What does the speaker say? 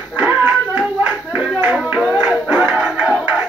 I don't know what to do. I don't know what.